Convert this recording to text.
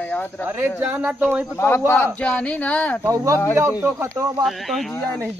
याद रख। अरे जाना तो वहीं पे पौआ। बाप जानी ना। पौआ पियाओ तो खतो बाप तो जिया नहीं।